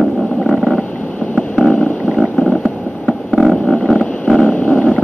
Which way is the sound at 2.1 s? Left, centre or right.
Centre.